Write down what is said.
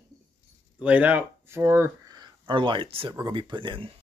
Laid out for our lights that we're going to be putting in.